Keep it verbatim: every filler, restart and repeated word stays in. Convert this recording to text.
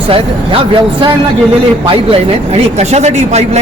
आहेत, ह्या व्यवसायांना गेलेले हे पाईपलाईन आहेत आणि कशासाठी ही पाईपलाईन?